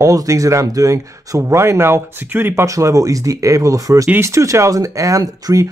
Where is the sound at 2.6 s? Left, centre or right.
Right.